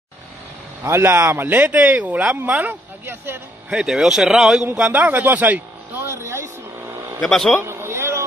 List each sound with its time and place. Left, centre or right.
0.8 s speech: right
3.7 s speech: centre
4.7 s speech: centre
6.0 s a sound: right
7.2 s speech: centre
7.6 s a sound: right